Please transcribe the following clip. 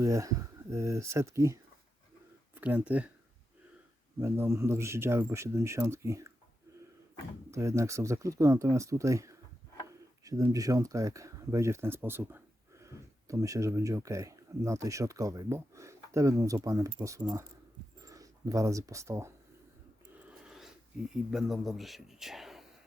Setki wkręty będą dobrze siedziały, bo 70 to jednak są za krótko, natomiast tutaj 70 jak wejdzie w ten sposób, to myślę, że będzie ok na tej środkowej, bo te będą złapane po prostu na dwa razy po 100 i będą dobrze siedzieć.